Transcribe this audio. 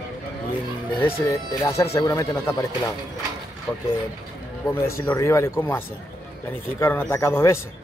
Y desde ese, el azar seguramente no está para este lado. Porque vos me decís los rivales, ¿cómo hacen? Planificaron atacar dos veces.